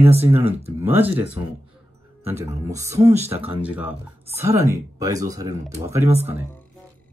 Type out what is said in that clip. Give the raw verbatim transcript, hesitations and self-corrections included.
イナスになるのってマジでその、なんていうの、もう損した感じがさらに倍増されるのってわかりますかね？